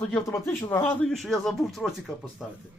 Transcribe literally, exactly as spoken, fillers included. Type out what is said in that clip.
Тоді автоматично нагадую, що я забув тросика поставити.